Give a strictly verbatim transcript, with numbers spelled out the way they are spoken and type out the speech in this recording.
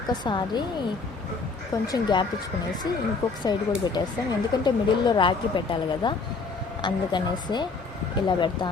ఒకసారి కొంచెం గ్యాప్ ఇచ్చుకునేసి ఇంకొక సైడ్ కూడా పెట్టేస్తాం, ఎందుకంటే మిడిల్లో రాఖీ పెట్టాలి కదా, అందుకనేసి ఇలా పెడతాను.